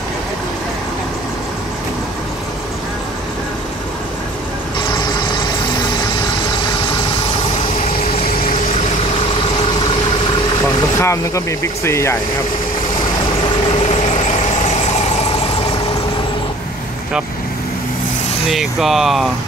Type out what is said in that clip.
ฝั่งตรงข้ามนั้นก็มีบิ๊กซีใหญ่ครับ ครับ นี่ก็